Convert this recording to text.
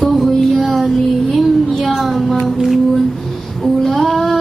طغيانهم يعمهون.